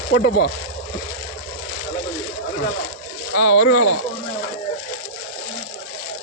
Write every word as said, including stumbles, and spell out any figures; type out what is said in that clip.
போட்டப்பா. ஆ, வருங்காலம்.